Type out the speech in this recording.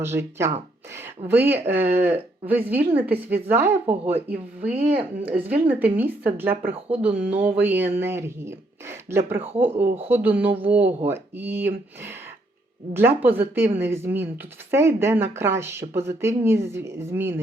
Життя. Ви звільнитесь від зайвого і ви звільните місце для приходу нової енергії, для приходу нового і для позитивних змін. Тут все йде на краще, позитивні зміни.